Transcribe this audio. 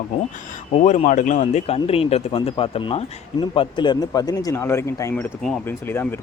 ஆகும். ஒவ்வொரு மாடுகளும் வந்து கன்று ஈன்றதுக்கு வந்து பார்த்தோம்னா இன்னும் 10லேருந்து 15 நாள் வரைக்கும் டைம் எடுத்துக்கும் அப்படின்னு சொல்லி தான்.